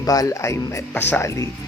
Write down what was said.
Ay pasali.